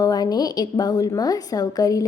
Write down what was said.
પૌવાને એક બાઉલમાં સર્વ કરી.